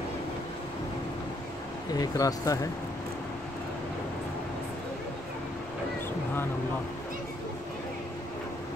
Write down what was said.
एक रास्ता है। सुभान अल्लाह।